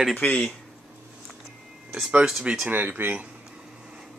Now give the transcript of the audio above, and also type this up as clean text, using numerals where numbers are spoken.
1080p. It's supposed to be 1080p.